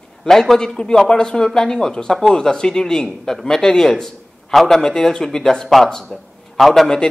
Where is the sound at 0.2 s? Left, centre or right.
Centre.